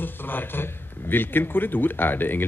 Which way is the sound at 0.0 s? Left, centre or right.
Left.